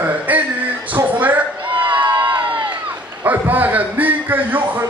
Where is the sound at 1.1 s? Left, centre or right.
Right.